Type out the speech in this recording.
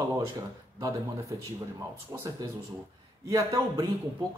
A lógica da demanda efetiva de Malthus, com certeza usou. E até eu brinco um pouco.